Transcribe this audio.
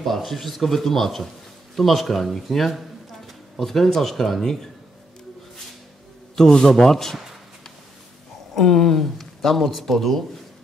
Patrz, i wszystko wytłumaczę. Tu masz kranik, nie? Odkręcasz kranik. Tu zobacz. Tam od spodu.